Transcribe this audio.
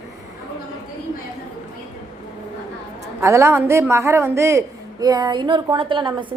அதெல்லாம் வந்து மகரை வந்து இன்னொரு கோணத்தில் நம்ம.